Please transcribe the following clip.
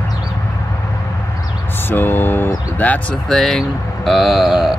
So that's a thing.